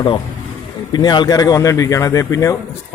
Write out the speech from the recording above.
കേട്ടോ. പിന്നെ ആൾക്കാരൊക്കെ വന്നുകൊണ്ടിരിക്കുകയാണ്. അതെ, പിന്നെ.